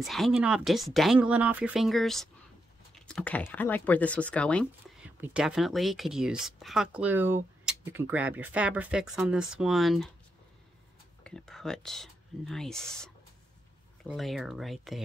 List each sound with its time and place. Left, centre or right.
0.0 s speech: centre
11.2 s speech: centre